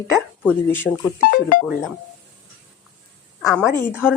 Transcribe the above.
পরিবেশন করতে শুরু করলাম। আমার এই ধরনের।